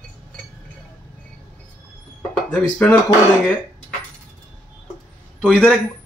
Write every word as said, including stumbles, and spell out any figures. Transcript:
जब स्पैनर खोल देंगे तो इधर एक।